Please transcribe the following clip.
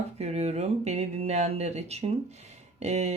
Görüyorum beni dinleyenler için.